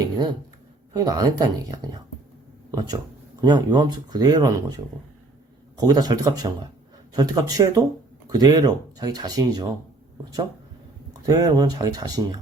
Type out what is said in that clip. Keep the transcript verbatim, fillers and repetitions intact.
얘기는 표현 안 했다는 얘기야, 그냥. 맞죠? 그냥 요 함수 그대로 하는 거죠, 이거. 거기다 절대값 취한 거야. 절대값 취해도 그대로 자기 자신이죠. 맞죠? 그대로 그냥 자기 자신이야.